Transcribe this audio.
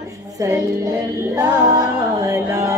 सल्लल्लाहु।